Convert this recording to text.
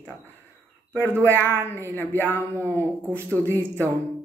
Per 2 anni l'abbiamo custodito.